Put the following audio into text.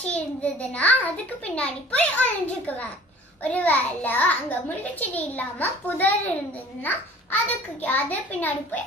இருந்ததுன்னா அதுக்கு பின்னாடி போய் ஒளிஞ்சுக்குவேன். ஒருவேளை அங்க முள்ளுச்செடி இல்லாம புதர் இருந்ததுன்னா அது பின்னாடி போய்.